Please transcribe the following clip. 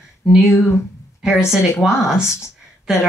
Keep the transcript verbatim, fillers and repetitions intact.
new parasitic wasps that